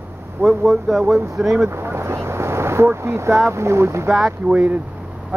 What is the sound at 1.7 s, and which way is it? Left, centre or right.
Speech, right.